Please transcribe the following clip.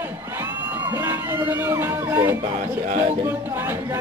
Sasayaw pa nga si Alden.